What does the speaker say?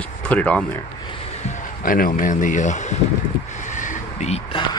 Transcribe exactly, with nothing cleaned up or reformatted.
Put it on there. I know, man, the, uh, the